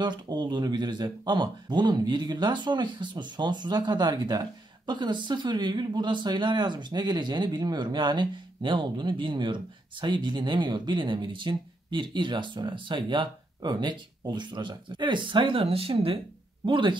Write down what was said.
4 olduğunu biliriz hep. Ama bunun virgülden sonraki kısmı sonsuza kadar gider. Bakınız 0 virgül burada sayılar yazmış. Ne geleceğini bilmiyorum. Yani ne olduğunu bilmiyorum. Sayı bilinemiyor. Bilinemediği için bir irrasyonel sayıya örnek oluşturacaktır. Evet, sayılarını şimdi buradaki